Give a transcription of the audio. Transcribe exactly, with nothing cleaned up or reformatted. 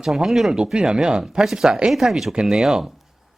당첨 확률을 높이려면 팔십사 에이 타입이 좋겠네요.